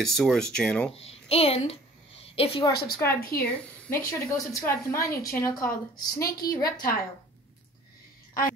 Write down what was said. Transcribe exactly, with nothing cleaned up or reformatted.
Source channel. And if you are subscribed here, make sure to go subscribe to my new channel called Snaky Reptile. I